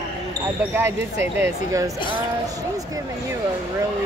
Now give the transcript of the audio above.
The guy did say this. He goes, she's giving you a really